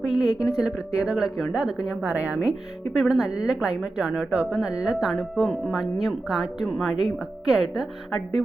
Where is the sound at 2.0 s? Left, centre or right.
Right.